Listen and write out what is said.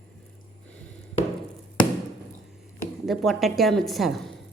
ഇത് പൊട്ടറ്റോ മിക്സാണ്.